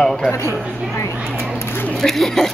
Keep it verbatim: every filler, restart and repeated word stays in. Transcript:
Oh, okay. Okay, all right.